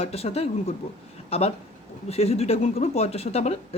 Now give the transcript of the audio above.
পরেরটার সাথে গুণ করব, আবার শেষে দুইটা গুণ করবো, পরেরটার সাথে আবার।